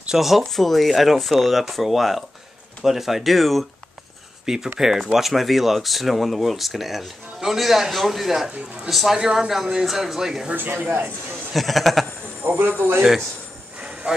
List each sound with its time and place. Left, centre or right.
0.1 s speech: centre
4.5 s speech: centre
10.5 s speech: right
11.5 s speech: centre
12.4 s speech: right
13.7 s jingle bell: right